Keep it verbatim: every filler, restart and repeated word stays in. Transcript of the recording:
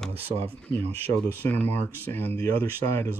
Uh, so I've, you know, show the center marks and the other side as